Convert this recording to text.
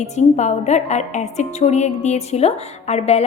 Bleaching powder আর acid ছড়িয়ে দিয়েছিল। আর বেলা।